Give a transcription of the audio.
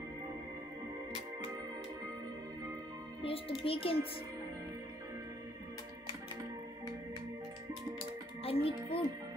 Use the beacons. I need food.